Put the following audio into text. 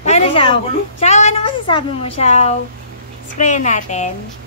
Ano, Xiao? Xiao, ano masasabi mo, Xiao? Spray natin.